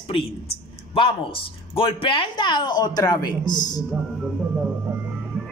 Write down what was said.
Sprint. Vamos, golpea el dado otra vez.